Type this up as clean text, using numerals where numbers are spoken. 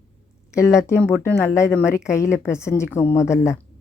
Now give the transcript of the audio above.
எல்லாத்தையும் போட்டு நல்லா இதை மாதிரி கையில் பிசைஞ்சிக்குவோம் முதல்ல.